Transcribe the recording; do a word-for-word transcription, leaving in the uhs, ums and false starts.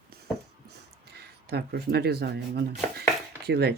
Також нарізаємо на кілечко.